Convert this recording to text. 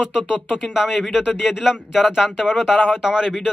সমস্ত তথ্য কিন্তু আমি এই ভিডিওতে দিয়ে দিলাম। যারা জানতে পারবে তারা হয়তো আমার এই ভিডিও।